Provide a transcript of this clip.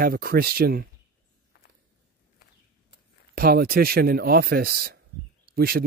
Have a Christian politician in office, we should